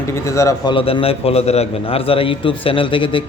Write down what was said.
টিভিতে যারা ফলো দেন নাই, ফলো দিয়ে রাখবেন। আর যারা ইউটিউব চ্যানেল থেকে।